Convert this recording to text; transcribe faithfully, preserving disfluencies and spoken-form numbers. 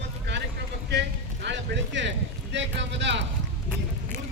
ಒಂದು ಕಾರ್ಯಕ್ರಮಕ್ಕೆ ನಾಳೆ ಬೆಳಿಗ್ಗೆ ಇದೇ ಗ್ರಾಮದ ಈ.